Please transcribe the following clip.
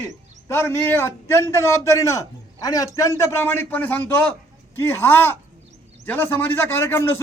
तर मी अत्यंत जबाबदारीनं आणि अत्यंत प्रामाणिकपणे सांगतो की हा जलसमाधीचा कार्यक्रम नसून.